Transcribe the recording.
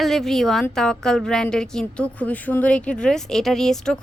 Hello everyone, তাওয়াক্কাল ব্র্যান্ডের কিন্তু খুবই সুন্দর একটি ড্রেস, এটা রিস্টক।